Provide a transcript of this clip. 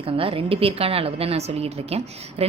2 பேருக்கான அளவு தான் நான் சொல்லிகிட்டு இருக்கேன்.